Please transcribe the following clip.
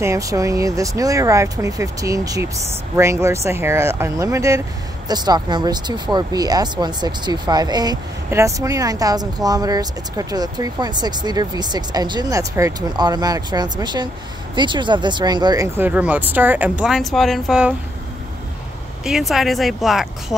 Today I'm showing you this newly arrived 2015 Jeep Wrangler Sahara Unlimited. The stock number is 24BS1625A. It has 29,000 kilometers. It's equipped with a 3.6 liter V6 engine that's paired to an automatic transmission. Features of this Wrangler include remote start and blind spot info. The inside is a black